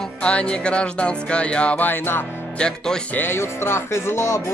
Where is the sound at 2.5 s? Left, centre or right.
Centre.